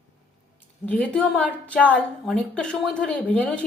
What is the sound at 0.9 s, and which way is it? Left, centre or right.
A woman's voice, centre.